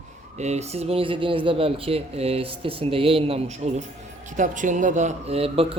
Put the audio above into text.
Siz bunu izlediğinizde belki sitesinde yayınlanmış olur. Kitapçığında da bakım